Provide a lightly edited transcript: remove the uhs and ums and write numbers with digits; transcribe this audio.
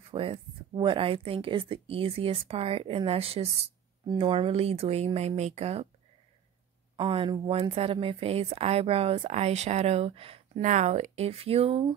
With what I think is the easiest part, and that's just normally doing my makeup on one side of my face, eyebrows, eyeshadow. Now, if you